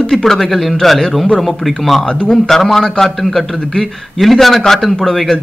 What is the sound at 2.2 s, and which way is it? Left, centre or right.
Speech, left.